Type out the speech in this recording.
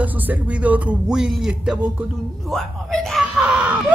Su servidor Willy, estamos con un nuevo video.